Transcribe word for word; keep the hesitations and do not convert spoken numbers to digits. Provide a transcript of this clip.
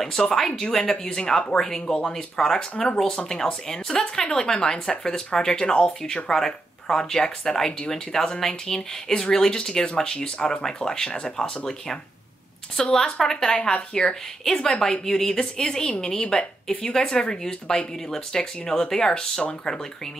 So if I do end up using up or hitting goal on these products, I'm gonna roll something else in. So that's kind of like my mindset for this project and all future product projects that I do in two thousand nineteen is really just to get as much use out of my collection as I possibly can. So the last product that I have here is by Bite Beauty. This is a mini, but if you guys have ever used the Bite Beauty lipsticks, you know that they are so incredibly creamy.